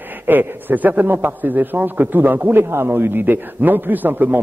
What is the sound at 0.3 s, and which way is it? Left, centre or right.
A man's voice, right.